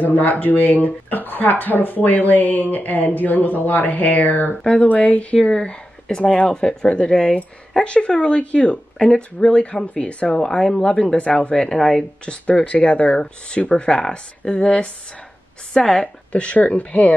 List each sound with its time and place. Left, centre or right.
0.0 s speech: left
5.5 s speech: centre
11.5 s speech: centre
11.8 s speech: left
16.3 s speech: left